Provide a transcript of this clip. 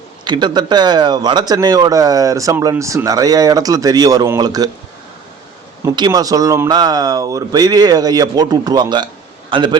கிட்டத்தட்ட வட சென்னையோட ரிசம்பிளன்ஸ் நிறைய இடத்துல தெரிய வரும் உங்களுக்கு. முக்கியமாக சொல்லணும்னா ஒரு பெரிய கையை போட்டு விட்ருவாங்க. அந்த.